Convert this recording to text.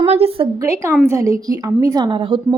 माझे सगळे काम झाले की आम्ही जाणार आहोत.